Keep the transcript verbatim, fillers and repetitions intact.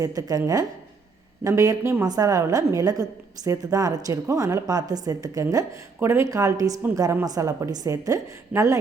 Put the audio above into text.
சேர்த்துக்கங்க. நம்ம ஏற்கனவே மசாலாவில் மிளகு சேர்த்து தான் அரைச்சிருக்கோம், அதனால் பார்த்து சேர்த்துக்கங்க. கூடவே கால் டீஸ்பூன் கரம் மசாலா பொடி சேர்த்து நல்லா.